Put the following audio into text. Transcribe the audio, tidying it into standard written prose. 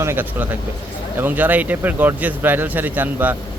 কাজ করা থাকবে। এবং যারা এই টাইপের গর্জিয়াস ব্রাইডাল শাড়ি চান বা